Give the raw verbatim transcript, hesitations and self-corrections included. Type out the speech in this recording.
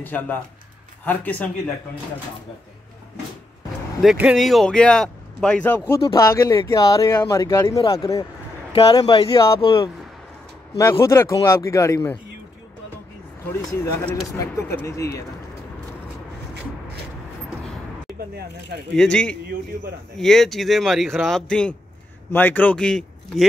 इंशाल्लाह हर किस्म की इलेक्ट्रॉनिक्स का काम करते हैं। देखें जी, हो गया। भाई साहब खुद उठा के लेके आ रहे हैं, हमारी गाड़ी में रख रहे हैं। कह रहे हैं भाई जी आप, मैं खुद रखूंगा आपकी गाड़ी में। यूट्यूब वालों की थोड़ी सी ज़्यादा रिस्पेक्ट तो करनी चाहिए ना। बंदे आते हैं। ये जी यूट्यूबर आते। ये चीज़ें हमारी ख़राब थी माइक्रो की। ये।